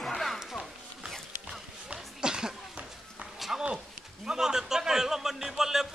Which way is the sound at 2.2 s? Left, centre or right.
Centre.